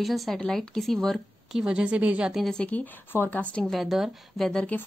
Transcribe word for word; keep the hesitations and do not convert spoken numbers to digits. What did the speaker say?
Satellite किसी work की वजह से भेजे जाते हैं, जैसे कि forecasting weather, weather के।